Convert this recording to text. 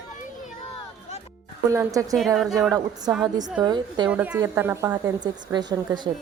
मुलांच्या चेहऱ्यावर जेवढा उत्साह दिसतोय, तेवढंच येताना पहा त्यांचे एक्सप्रेशन कसे आहेत.